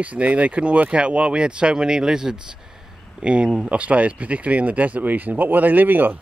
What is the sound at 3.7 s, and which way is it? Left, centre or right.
Speech, right.